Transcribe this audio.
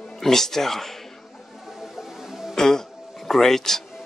Mystère. E. Great.